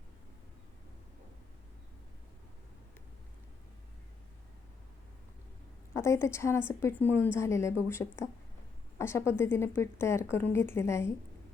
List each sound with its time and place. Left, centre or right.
5.9 s a woman's voice: centre